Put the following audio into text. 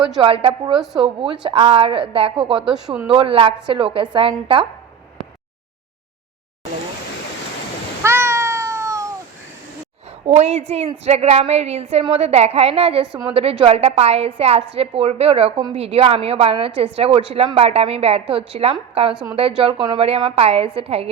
জলটা পুরো সবুজ, আর দেখো কত সুন্দর লাগছে লোকেশনটা। ওই যে ইনস্টাগ্রামে রিলসের মধ্যে দেখায় না যে সমুদ্রের জলটা পায়ে এসে আছড়ে পড়বে, ওরকম ভিডিও আমিও বানানোর চেষ্টা করছিলাম, বাট আমি ব্যর্থ হচ্ছিলাম, কারণ সমুদ্রের জল কোনোবারই আমার পায়ে এসে ঠেকে।